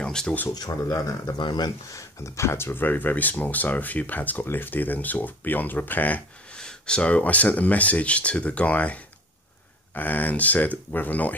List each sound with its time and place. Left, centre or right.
0.0 s a sound: centre
0.7 s speech: left
1.4 s speech: left
1.9 s speech: left
6.5 s speech: centre